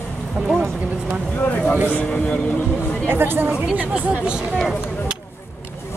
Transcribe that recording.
Θα ξαναγυρίσουμε στο σήμερα.